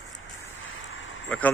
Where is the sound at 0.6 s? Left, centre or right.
Left.